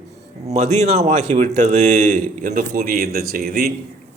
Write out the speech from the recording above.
மதீனாவாகிவிட்டது என்று கூறிய இந்த செய்தி.